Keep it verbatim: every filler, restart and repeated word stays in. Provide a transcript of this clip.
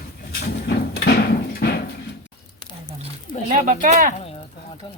એટલે બકા.